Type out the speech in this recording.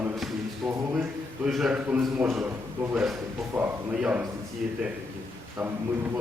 Навесні міського голови. Той ЖЕК, хто не зможе довести по факту наявності цієї техніки, там ми виводимо.